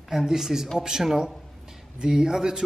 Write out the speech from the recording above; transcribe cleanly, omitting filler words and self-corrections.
And this is optional. The other two